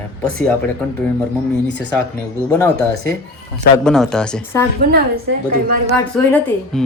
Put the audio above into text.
પછી આપણે કન્ટિન્યુ મારી મમ્મી નીચે શાક ને એવું બધું બનાવતા હશે, શાક બનાવતા હશે. શાક બનાવે છે, કઈ મારી વાટ જોઈ નથી.